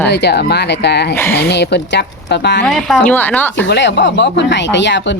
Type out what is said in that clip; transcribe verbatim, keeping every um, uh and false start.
เลยจะเอามาแล้วก็ให้ให้แม่เพิ่นจับประมาณ ยั่วเนาะ สิบ่แล้วบ่บ่เพิ่นให้ก็ยาเพิ่น.